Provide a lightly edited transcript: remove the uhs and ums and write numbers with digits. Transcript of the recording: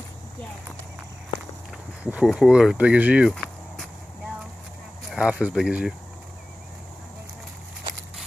Yes. They're as big as you. No. Half as big as you.